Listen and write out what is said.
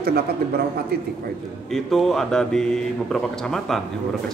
Terdapat di beberapa titik, Pak, itu? Itu ada di beberapa kecamatan,